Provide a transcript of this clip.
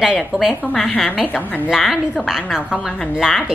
Đây là cô bé có mấy cọng hành lá, nếu các bạn nào không ăn hành lá thì.